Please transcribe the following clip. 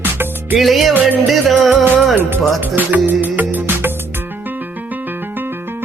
இளைய வண்டுதான் பார்த்தது.